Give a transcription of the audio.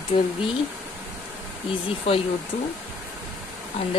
It will be easy for you to understand.